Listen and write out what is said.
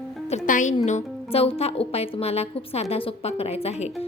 तर ताईंनो, चौथा उपाय तुम्हाला खूप साधा सोपा करायचा आहे.